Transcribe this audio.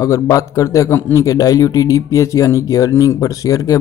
अगर बात करते हैं कंपनी के डाइल्यूटेड EPS यानी कि earning per share के।